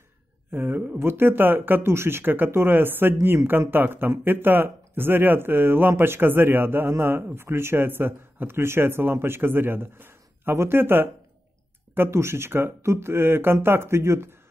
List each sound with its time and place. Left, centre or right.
0.5 s speech: right